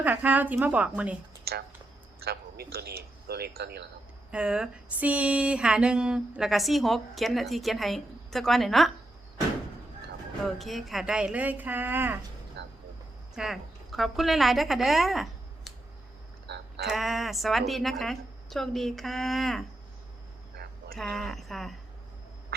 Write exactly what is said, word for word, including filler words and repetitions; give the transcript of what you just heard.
ค่ะข้าวที่มาบอกมื้อนี้ ครับ ครับผมมีตัวนี้ตัวเลขเท่านี้แหละครับ เออสี่ห้าหนึ่งแล้วก็สี่หกเขียนที่เขียนให้เธอก่อนหน่อยเนาะ ครับผม โอเคค่ะได้เลยค่ะ ครับผม ค่ะ ขอบคุณหลายๆเด้อค่ะเด้อ ครับ ค่ะ สวัสดีนะคะ โชคดีค่ะ ครับ ค่ะ ค่ะ